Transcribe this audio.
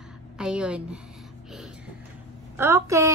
Ayun. Okay.